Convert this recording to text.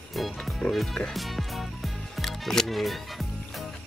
Вот, жидкая. Жирнее.